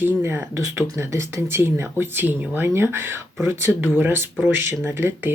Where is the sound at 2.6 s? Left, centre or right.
Right.